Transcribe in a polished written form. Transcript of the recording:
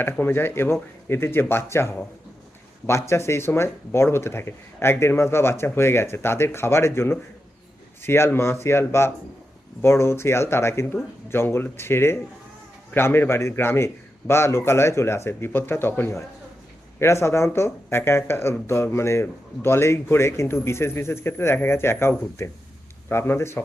কমে যায় এবং এদের যে বাচ্চা হওয়া, বাচ্চা সেই সময় বড় হতে থাকে, 1-1.5 মাস বা বাচ্চা হয়ে গেছে, তাদের খাবারের জন্য শিয়াল, মা শিয়াল বা বড় শিয়াল তারা কিন্তু জঙ্গল ছেড়ে গ্রামের বাড়ি, গ্রামে বা লোকালয়ে চলে আসে। বিপদটা তখনই হয়। এরা সাধারণত একা একা মানে দলেই ঘোরে, কিন্তু বিশেষ বিশেষ ক্ষেত্রে দেখা গেছে একাও ঘুরতে। তো আপনাদের।